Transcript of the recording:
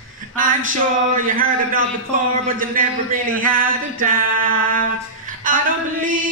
I'm sure you heard it all before, but you never really had a doubt. I don't believe.